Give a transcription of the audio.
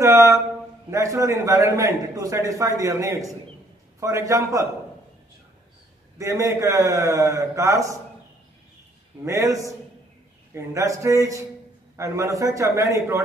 The natural environment to satisfy their needs. For example, they make cars, mills, industries and manufacture many products.